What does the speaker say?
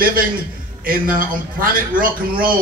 Living on planet rock and roll.